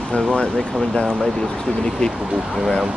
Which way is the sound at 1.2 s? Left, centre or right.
Centre.